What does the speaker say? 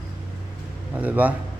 O, diba?